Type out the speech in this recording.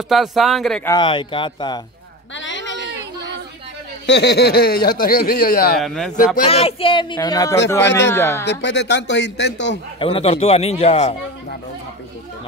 Está sangre. Ay, Cata. Ya está en el vídeo ya. Ya no es sapo. Ay, sí, es una tortuga ninja. Después de tantos intentos. Es una tortuga ninja. No, pero un sapito.